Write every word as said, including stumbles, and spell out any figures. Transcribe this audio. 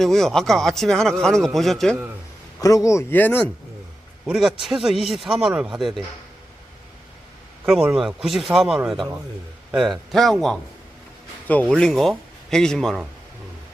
원이고요. 아까 아침에 하나 가는 거 보셨죠? 그리고 얘는 우리가 최소 이십사만 원을 받아야 돼요. 그럼 얼마예요? 구십사만 원에다가. 예, 태양광 저 올린 거 백이십만 원.